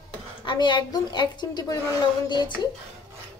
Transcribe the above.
আমি একদম এক চিমটি পরিমাণ লবণ দিয়েছি।